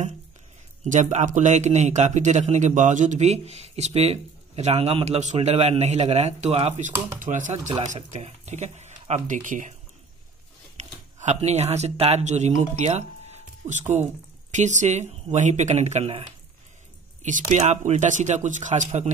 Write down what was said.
जब आपको लगे कि नहीं काफ़ी देर रखने के बावजूद भी इस पर रांगा मतलब सोल्डर वायर नहीं लग रहा है, तो आप इसको थोड़ा सा जला सकते हैं, ठीक है। अब देखिए आपने यहाँ से तार जो रिमूव किया उसको फिर से वहीं पे कनेक्ट करना है। इस पे आप उल्टा सीधा कुछ खास फर्क नहीं।